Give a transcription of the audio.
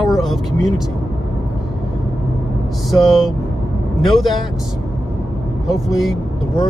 Of community. So know that. Hopefully the word